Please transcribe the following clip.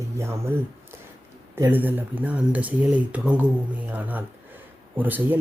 செய்யாமல் எழுதல் அப்படின்னா அந்த செயலை தொடங்குவோமே ஆனால், ஒரு செயல்.